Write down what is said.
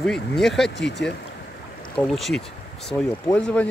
Вы не хотите получить в свое пользование.